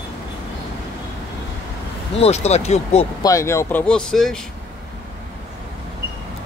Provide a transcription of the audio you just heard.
Vou mostrar aqui um pouco o painel para vocês.